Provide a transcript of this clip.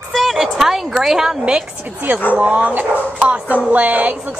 Italian Greyhound mix. You can see his long, awesome legs. Looks